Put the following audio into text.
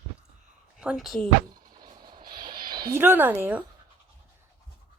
펀치. 일어나네요.